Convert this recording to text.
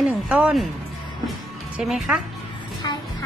หนึ่งต้น ใช่ไหมคะ ใช่ค่ะ